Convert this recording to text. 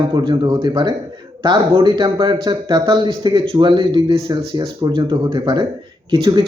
পর্যন্ত হতে পারে। তার বডি টেম্পারেচার 43 থেকে 44 ডিগ্রি সেলসিয়াস পর্যন্ত হতে পারে। কিছু কিছু।